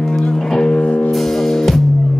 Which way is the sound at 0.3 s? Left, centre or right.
Centre.